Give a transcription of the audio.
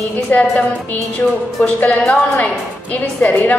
నీటి శాతం, పీచు పుష్కలంగా ఉన్నాయి. ఇవి శరీరం.